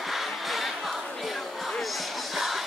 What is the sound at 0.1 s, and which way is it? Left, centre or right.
Music, centre.